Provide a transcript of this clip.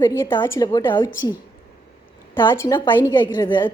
பெரிய தாச்சியில் போட்டு அவிச்சி, தாச்சுன்னா பயணிக்க வைக்கிறது. அது.